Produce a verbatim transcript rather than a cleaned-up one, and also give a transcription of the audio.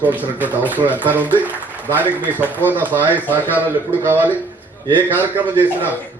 చేసుకోవాల్సినటువంటి అవసరం ఎంత ఉంది. దానికి మీ సంపూర్ణ సహాయ సహకారాలు ఎప్పుడు కావాలి. ఏ కార్యక్రమం చేసినా.